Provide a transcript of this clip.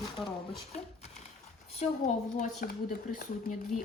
Коробочки. Всього в лоті буде присутньо дві.